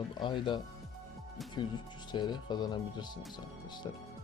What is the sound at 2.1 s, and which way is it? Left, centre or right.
Speech, centre.